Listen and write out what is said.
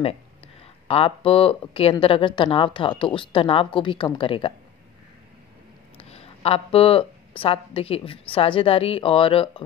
में आप के अंदर अगर तनाव था तो उस तनाव को भी कम करेगा। आप साथ देखिए, साझेदारी और।